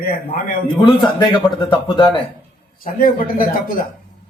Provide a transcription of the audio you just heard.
மாமியா இவ்வளவு சந்தேகப்பட்டது தப்பு தானே? சந்தேகப்பட்டிருந்தா தப்பு தான்.